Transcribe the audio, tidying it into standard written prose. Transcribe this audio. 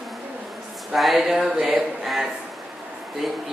Spider web and stick.